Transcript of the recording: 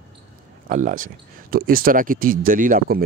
अल्लाह से। तो इस तरह की दलील आपको।